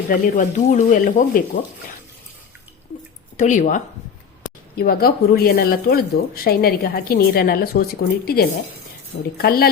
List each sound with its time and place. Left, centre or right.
0.1 s speech: left
3.3 s speech: left
4.8 s speech: left